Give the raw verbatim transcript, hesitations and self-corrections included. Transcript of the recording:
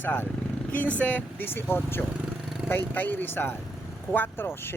Rizal, fifteen eighteen. Taytay Rizal, four.